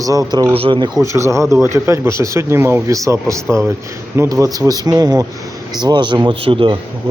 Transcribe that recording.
Завтра вже не хочу загадувати опять, бо ще сьогодні мав віса поставити. Ну, 28-го зважимо отсюда.